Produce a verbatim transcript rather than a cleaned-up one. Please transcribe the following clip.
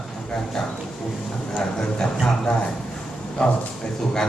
ทำการจับกุมการจับภาพได้ ก็ไปสู่การ